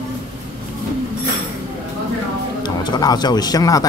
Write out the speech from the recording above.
哦，这个辣椒有香辣带。